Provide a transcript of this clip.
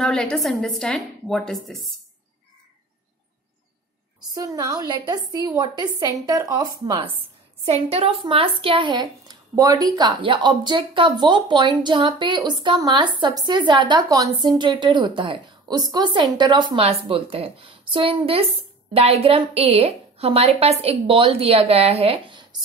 Now let us understand what is this. So now let us see what is center of mass. Center of mass क्या है? Body का या object का वो point जहां पे उसका मास सबसे ज्यादा कॉन्सेंट्रेटेड होता है, उसको centre of mass बोलते हैं। So in this diagram A हमारे पास एक बॉल दिया गया है।